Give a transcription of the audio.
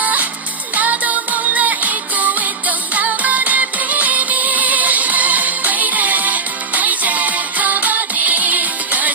나도 몰래 잊고 있던 나만의 비밀. 왜 이래 나 이제 커버린.